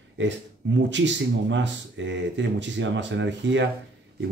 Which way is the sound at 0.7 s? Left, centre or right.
Right.